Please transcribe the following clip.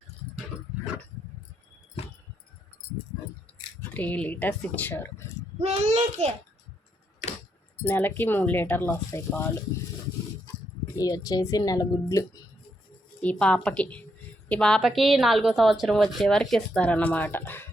3 litres ఇచ్చారు. నెలకి 3 లీటర్లు వస్తాయి పాలు. ఇవి వచ్చేసి నెల గుడ్లు. ఈ పాపకి 4వ సంవత్సరం వచ్చే వరకు ఇస్తారన్నమాట.